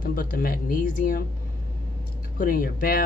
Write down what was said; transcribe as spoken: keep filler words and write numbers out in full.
But the magnesium. You can put in your bath.